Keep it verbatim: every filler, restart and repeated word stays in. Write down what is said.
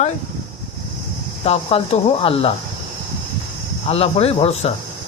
তাওয়াক্কালতুহু আল্লাহ, আল্লাহ পরেই ভরসা।